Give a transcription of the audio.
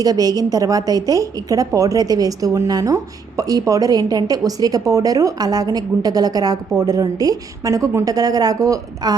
ఇక వేగిన తర్వాత అయితే ఇక్కడ పౌడర్ అయితే వేస్తూ ఉన్నాను. ఈ పౌడర్ ఏంటంటే ఉసిరిక పౌడరు, అలాగనే గుంటగలగరాకు పౌడరు అండి. మనకు గుంటగలగరాకు.